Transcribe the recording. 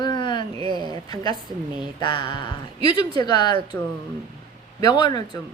예, 반갑습니다. 요즘 제가 좀 명언을 좀